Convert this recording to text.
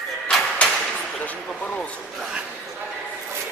Сука, даже не поборолся.